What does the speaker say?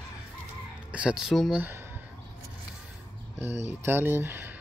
Satsuma, Italian.